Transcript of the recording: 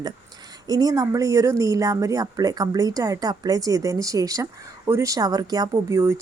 ഇനി നമ്മൾ ഈ ഒരു നീലാംബരി കംപ്ലീറ്റ് ആയിട്ട് അപ്ലൈ ചെയ്തതിന് ശേഷം ഒരു ഷവർ ക്യാപ്പ് ഉപയോഗിച്ച്.